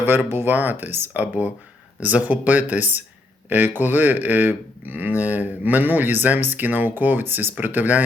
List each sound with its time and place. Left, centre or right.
0.0 s speech: right